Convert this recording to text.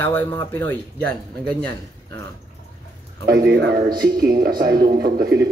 Yung mga Pinoy dyan, ng ganyan. Why they are seeking asylum from the Philippines.